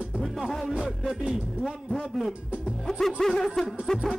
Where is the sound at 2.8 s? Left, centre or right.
Centre.